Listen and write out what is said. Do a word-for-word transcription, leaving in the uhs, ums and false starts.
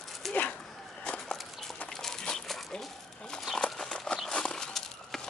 Yeah. Ready? Ready?